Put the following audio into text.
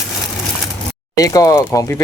นี่ก็ของพี่